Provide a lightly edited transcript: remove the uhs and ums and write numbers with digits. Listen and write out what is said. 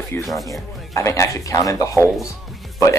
Diffuser on here. I haven't actually counted the holes, but